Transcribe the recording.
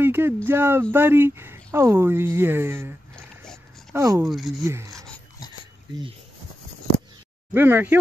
Good job, buddy. Oh, yeah. Oh, yeah. Boomer, heel.